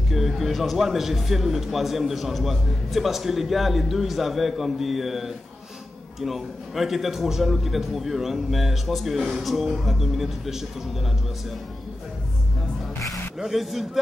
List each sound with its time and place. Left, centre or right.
0.1 s speech: centre
13.4 s speech: centre